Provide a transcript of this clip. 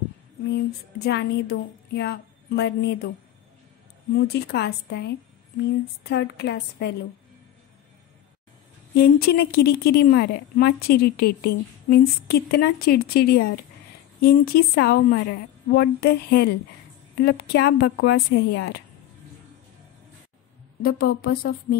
Means जाने दो या मरने दो। ಮೂಜಿ ಕಾಸ್ದಾಯೆ means third class fellow. ಎಂಚಿನ ಕಿರಿಕಿರಿ ಮಾರೆ, much irritating means कितना चिड़चिड़ यार। ಎಂಚಿ ಸಾವು ಮಾರೆ, what the hell, मतलब क्या बकवास है यार। The purpose of.